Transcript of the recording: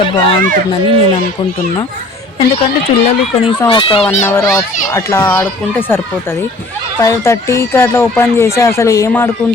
బాగుంటుందని నేను అనుకుంటున్నా. ఎందుకంటే పిల్లలు కనీసం ఒక 1 అవర్ ఆఫ్ అట్లా ఆడుకుంటే సరిపోతుంది. 5:30కి అట్లా ఓపెన్ చేసి అసలు ఏం ఆడుకుంటారు?